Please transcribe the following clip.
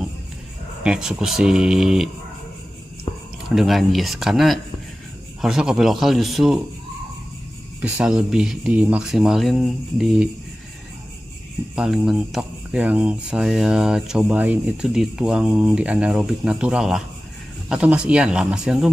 mengeksekusi dengan yeast, karena harusnya kopi lokal justru bisa lebih dimaksimalin. Di paling mentok yang saya cobain itu dituang di anaerobik natural lah, atau Mas Ian lah. Mas Ian tuh.